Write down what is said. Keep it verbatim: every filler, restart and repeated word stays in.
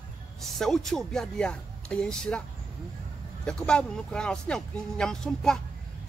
Sɛ wokyɛ obi adeɛ a, ɛyɛ nhyira. Yɛkɔ Bible mu koraa na ɔsɛ nyamesom pa.